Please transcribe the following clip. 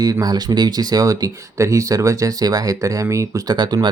महालक्ष्मी देवीची सेवा होती. तर ही सर्व ज्या सेवा आहेत तर ह्या मी पुस्तकातून.